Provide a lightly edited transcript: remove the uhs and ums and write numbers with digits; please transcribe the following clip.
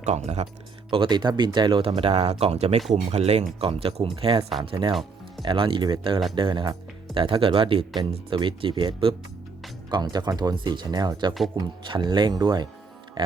กล่องนะครับ ปกติถ้าบิน gyro ธรรมดากล่องจะไม่คุมคันเร่ง กล่องจะคุมแค่3 Channel Aileron Elevator Rudder นะครับ แต่ถ้าเกิดว่าดีดเป็นสวิตช์ GPS ปุ๊บ กล่องจะ control 4 Channel จะควบคุมคันเร่งด้วย